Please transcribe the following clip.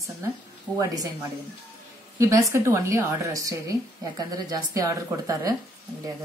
ಸಣ್ಣ ಹೂವು ಡಿಸೈನ್ ಮಾಡಿದ್ದೀನಿ. ಈ basket only order ಅಷ್ಟೇ ರೀ, ಯಾಕಂದ್ರೆ ಜಾಸ್ತಿ ಆರ್ಡರ್ ಕೊಡ್ತಾರೆ ಅಂಗಡಿಯಾಗ.